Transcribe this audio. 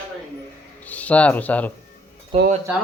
સારું સારું, તો ચાલો.